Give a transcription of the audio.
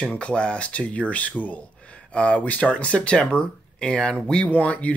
Class to your school. We start in September, and we want you